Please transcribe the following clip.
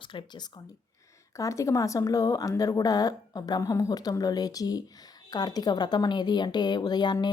Subscribe చేసుకోండి. కార్తీక మాసంలో అందరూ కూడా బ్రహ్మ ముహూర్తంలో లేచి కార్తీక వ్రతం అనేది అంటే ఉదయాన్నే.